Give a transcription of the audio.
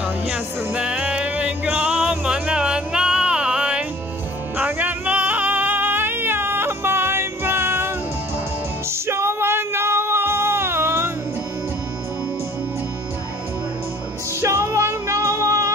Yesterday we go, my never night. I got my friend. Show will go on. Show will go on.